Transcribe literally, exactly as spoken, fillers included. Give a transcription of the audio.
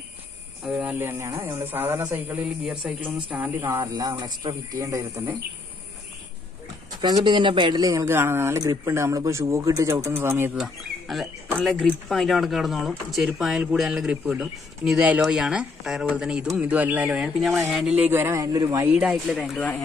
അത് നല്ല തന്നെയാണ്. നമ്മൾ സാധാരണ സൈക്കിളിൽ ഗിയർ സൈക്കിളൊന്നും സ്റ്റാൻഡ് കാണാറില്ല, നമ്മൾ എക്സ്ട്രാ ഫിറ്റ് ചെയ്യേണ്ടി വരുത്തുണ്ട്. ഫ്രണ്ട്സ്, ഇതിന്റെ പെഡൽ നിങ്ങൾക്ക് കാണാൻ നല്ല ഗ്രിപ്പ് ഉണ്ട്. നമ്മളിപ്പോൾ ഷൂ ഒക്കെ ഇട്ട് ചവിട്ടുന്ന സമയത്ത് നല്ല നല്ല ഗ്രിപ്പായിട്ട് അവിടെ കിടന്നോളും. ചെരുപ്പായാൽ കൂടി നല്ല ഗ്രിപ്പ് കിട്ടും. പിന്നെ ഇത് അലോയ് ആണ്, ടയർ പോലെ തന്നെ ഇതും ഇതും എല്ലാം അലോയാണ്. പിന്നെ നമ്മൾ ഹാൻഡിലേക്ക് വരാം. ഹാൻഡിൽ ഒരു വൈഡ് ആയിട്ടുള്ള ഹാൻഡിൽ.